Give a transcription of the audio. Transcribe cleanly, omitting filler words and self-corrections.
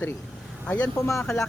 3. Ayan po mga kalaki.